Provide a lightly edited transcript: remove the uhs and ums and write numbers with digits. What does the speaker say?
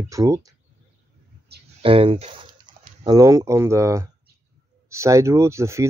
Root, and along on the side roots, the feeder.